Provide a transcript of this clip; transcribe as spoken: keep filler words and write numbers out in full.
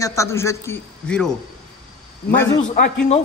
Tá do jeito que virou. Mas os, aqui não.